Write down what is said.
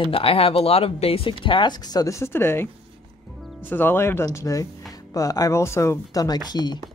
And I have a lot of basic tasks, so this is today. This is all I have done today, but I've also done my key.